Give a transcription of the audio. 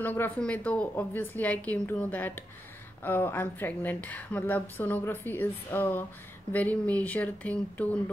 Sonography में तो obviously I came to know that I am pregnant. मतलब sonography is a very major thing to know.